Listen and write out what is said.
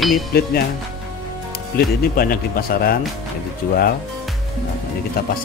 Ini blade-nya. Blade ini banyak di pasaran yang dijual. Nah, ini kita pasang.